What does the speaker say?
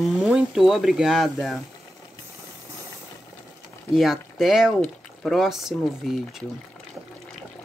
Muito obrigada. E até o próximo vídeo.